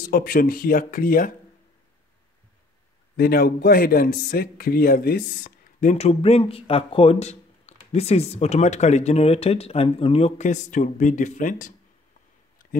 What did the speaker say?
Option here, clear. Then I'll go ahead and say clear this. Then to bring a code, this is automatically generated, and on your case it will be different. Then